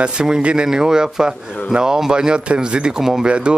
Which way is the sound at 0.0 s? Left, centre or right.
Centre.